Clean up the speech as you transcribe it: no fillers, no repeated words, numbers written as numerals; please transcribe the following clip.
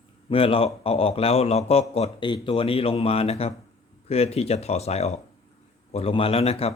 เมื่อเราเอาออกแล้วเราก็กดไอ้ตัวนี้ลงมานะครับ เพื่อที่จะถอดสายออก กดลงมาแล้วนะครับ